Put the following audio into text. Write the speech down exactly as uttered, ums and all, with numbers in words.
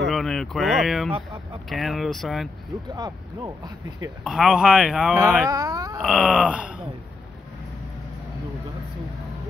We're going to the aquarium. Up, up, up, up, Canada sign. Look up. No, up here. How high? How high? Ugh. No, that's so.